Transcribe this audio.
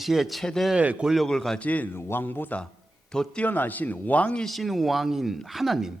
최대 권력을 가진 왕보다 더 뛰어나신 왕이신 왕인 하나님.